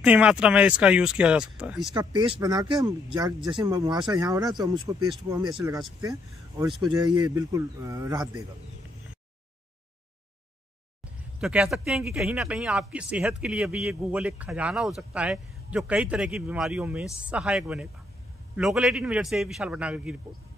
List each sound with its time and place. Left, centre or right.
0.0 s speech: centre
2.0 s speech: centre
6.8 s speech: centre
11.3 s speech: centre